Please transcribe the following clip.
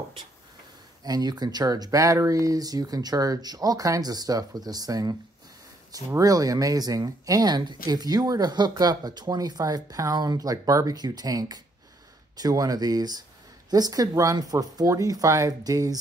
And you can charge batteries, you can charge all kinds of stuff with this thing. It's really amazing. And if you were to hook up a 25-pound like barbecue tank to one of these, this could run for 45 days.